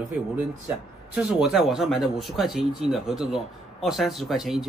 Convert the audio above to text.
费无人机啊，这是我在网上买的50块钱一斤的和这种20、30块钱一斤。